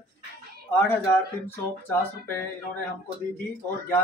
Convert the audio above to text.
8,350 रुपये इन्होंने हमको दी थी और 11।